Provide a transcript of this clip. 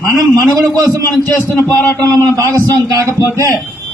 మనం మనుగడ కోసం మనం చేస్తున్న పోరాటంలో మనం భాగస్వామ్యం కాకపోతే.